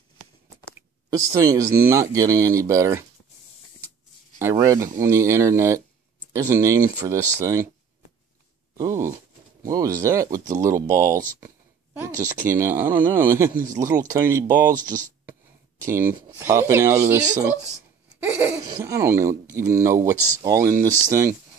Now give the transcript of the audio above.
This thing is not getting any better. I read on the internet, there's a name for this thing. Ooh, what was that with the little balls? It just came out. I don't know, man. These little tiny balls just came popping out of this thing. I don't even know what's all in this thing.